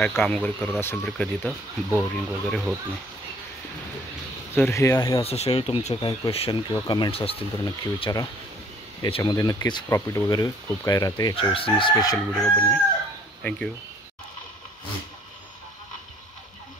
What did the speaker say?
काय काम वगैरे करत असेल तर कधी तर बोरिंग वगैरे होत नाही. तर हे आहे असं शेळ. तुमचं काय क्वेश्चन किंवा कमेंट्स असतील तर नक्की विचारा. याच्यामध्ये नक्कीच प्रॉफिट वगैरे खूप काय राहते. याच्याविषयी मी स्पेशल व्हिडिओ बनवेन. Thank you.